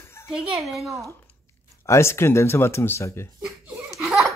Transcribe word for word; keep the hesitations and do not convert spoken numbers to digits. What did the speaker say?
베개 왜 넣어? 아이스크림 냄새 맡으면서 자게.